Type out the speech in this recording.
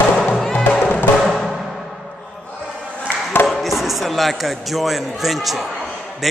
This is like a joint venture.